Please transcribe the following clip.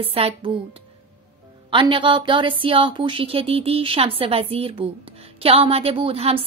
سگ بود. آن نقاب‌دار سیاه پوشی که دیدی شمس وزیر بود که آمده بود هم.